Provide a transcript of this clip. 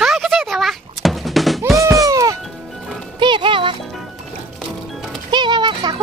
ไอ้ก็เท่แท้วะ เท่แท้วะ เท่แท้วะ สา